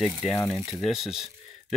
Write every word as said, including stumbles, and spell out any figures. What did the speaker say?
Dig down into this. Is